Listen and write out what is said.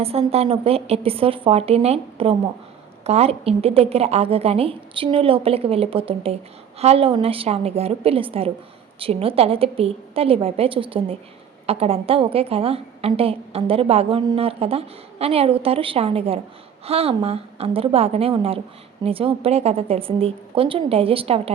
మనసంతా నువ్వే episode 49 promo. Car ఇంటి దగ్గర ఆగగానే చిన్ను లోపలికి వెళ్ళిపోతుంటే హాల్లో ఉన్న శ్రావణి గారు పిలుస్తారు. చిన్ను తల తిప్పి తల్లి వైపే చూస్తుంది. అక్కడంతా ఓకే కదా, అంటే అందరూ బాగా ఉన్నారు కదా అని అడుగుతారు శ్రావణి గారు. హా అమ్మా, అందరూ బాగానే ఉన్నారు. నిజం ఇప్పుడే కదా తెలిసింది, కొంచెం డైజెస్ట్ అవ్వటానికి.